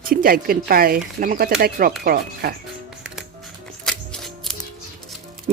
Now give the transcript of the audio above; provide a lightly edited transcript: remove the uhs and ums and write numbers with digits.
ชิ้นใหญ่เกินไป แล้วมันก็จะได้กรอบๆค่ะ